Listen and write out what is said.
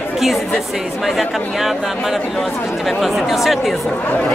15 e 16, mas é a caminhada maravilhosa que a gente vai fazer, tenho certeza.